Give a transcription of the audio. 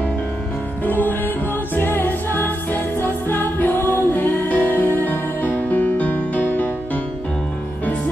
Który pocieszasz serca strapione.